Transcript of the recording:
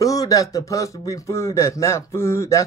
Food that's supposed to be food that's not food. That's